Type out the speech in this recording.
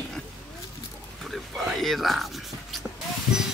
बाप रे बा, ये राम।